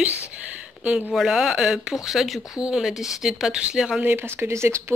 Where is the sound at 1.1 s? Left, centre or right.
Centre.